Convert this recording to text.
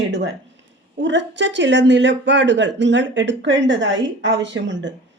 നേടുവാൻ ഉറച്ച ചില നിലപാടുകൾ നിങ്ങൾ എടുക്കേണ്ടതായി ആവശ്യമുണ്ട്.